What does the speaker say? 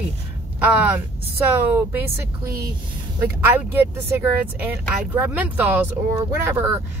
So basically, like, I would get the cigarettes and I'd grab menthols or whatever.